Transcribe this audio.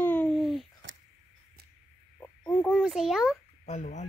Un ¿cómo se llama? Palo.